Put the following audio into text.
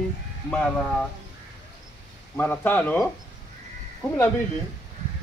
Mara 5, 12.